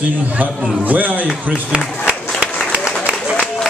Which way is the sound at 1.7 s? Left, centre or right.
Right.